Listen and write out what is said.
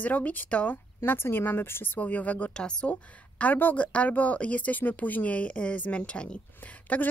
Zrobić to, na co nie mamy przysłowiowego czasu, albo jesteśmy później zmęczeni. Także